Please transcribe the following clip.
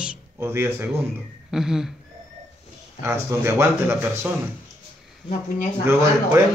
O 10 segundos. Hasta donde aguante la persona. Una puñeta. Luego después.